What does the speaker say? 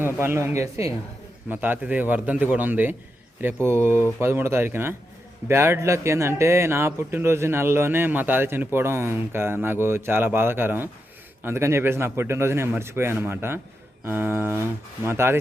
పనులు వంగేసి మా తాతది వర్ధంతి కూడా ఉంది రేపు 13వ తారీఖున. బ్యాడ్ లక్ ఏంటంటే నా పుట్టినరోజు నెలలోనే మా తాతయ్య చనిపోవడం ఇంకా నాకు చాలా బాధాకరం. అందుకని చెప్పేసి నా పుట్టినరోజు నేను మర్చిపోయాను అనమాట. మా తాతయ్య.